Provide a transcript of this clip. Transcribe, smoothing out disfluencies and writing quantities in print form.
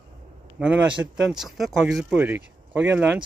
Mana shu yerdan chiqdi, qolgizib qo'ydik. Qolganlarini.